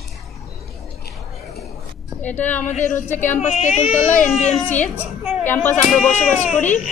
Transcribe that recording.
এটা আমাদের হচ্ছে ক্যাম্পাস তেঁতুলতলা NBMCH campus, আমরা বসবাস করি।